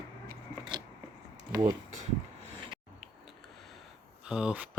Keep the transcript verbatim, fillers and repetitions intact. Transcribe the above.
Вот. В.